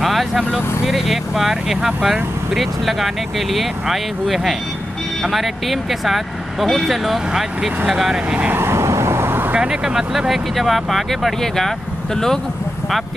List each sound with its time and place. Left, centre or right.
0.0 s speech: centre
8.5 s vehicle: right
9.6 s speech: centre